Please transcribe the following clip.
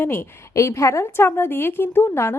এই ভেড়ার চামড়া দিয়ে কিন্তু নানা।